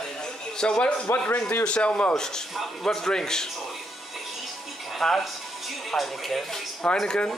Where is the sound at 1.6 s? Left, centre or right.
Left.